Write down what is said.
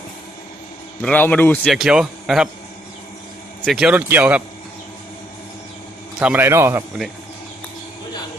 เรามาดูเสียเขียวนะครับ เสียเขียวรถเกี่ยวครับ ทำอะไรนอครับวันนี้